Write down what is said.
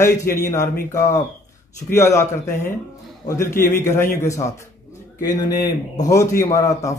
Indian army का शुक्रिया अदा करते हैं और दिल की अमीक गहराइयों के साथ कि इन्होंने बहुत ही हमारा।